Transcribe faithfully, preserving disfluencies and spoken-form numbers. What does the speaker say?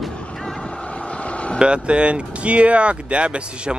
Bet tai ant kiek debesys žemai.